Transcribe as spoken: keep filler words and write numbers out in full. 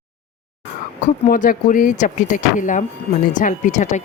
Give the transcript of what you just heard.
খুব মজা করে চাপটিটা খেলাম, মানে ঝাল পিঠাটা।